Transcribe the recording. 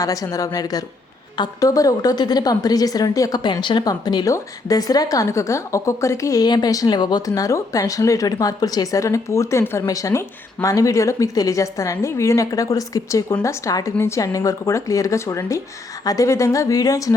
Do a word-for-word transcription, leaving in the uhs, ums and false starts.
నారా చంద్రబాబు నాయుడు గారు. అక్టోబర్ ఒకటో తేదీన పంపిణీ చేసినటువంటి యొక్క పెన్షన్ పంపిణీలో దసరా కానుకగా ఒక్కొక్కరికి ఏ ఏం పెన్షన్లు ఇవ్వబోతున్నారు, పెన్షన్లు ఎటువంటి మార్పులు చేశారు అనే పూర్తి ఇన్ఫర్మేషన్ని మన వీడియోలో మీకు తెలియజేస్తానండి. వీడియోని ఎక్కడా కూడా స్కిప్ చేయకుండా స్టార్టింగ్ నుంచి ఎండింగ్ వరకు కూడా క్లియర్గా చూడండి. అదేవిధంగా వీడియోని చిన్న